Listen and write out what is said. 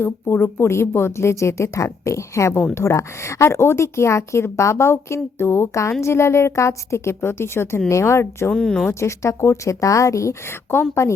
পুরোপুরি বদলে যেতে থাকবে। হ্যাঁ বন্ধুরা, আর ওদিকে আখির বাবাও কিন্তু কাঞ্জিলালের কাছ থেকে প্রতিশোধ নেওয়ার জন্য চেষ্টা করছে তারই কোম্পানি।